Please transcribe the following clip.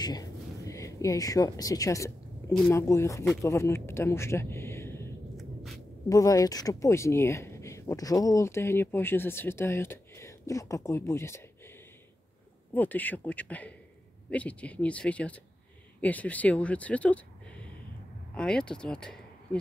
Я еще сейчас не могу их выковырнуть, потому что бывает, что поздние. Вот желтые они позже зацветают. Вдруг какой будет. Вот еще кучка. Видите, не цветет. Если все уже цветут, а этот вот не.